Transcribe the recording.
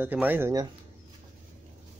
Cái máy thử nha.